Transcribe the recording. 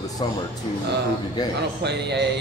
The summer to improve your game? I don't play any.